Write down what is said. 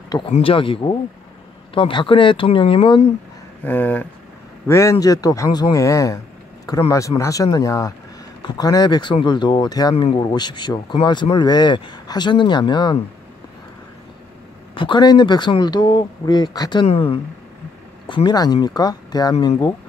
또 공작이고, 또한 박근혜 대통령님은 왜 이제 또 방송에 그런 말씀을 하셨느냐, 북한의 백성들도 대한민국으로 오십시오. 그 말씀을 왜 하셨느냐면, 북한에 있는 백성들도 우리 같은 국민 아닙니까? 대한민국.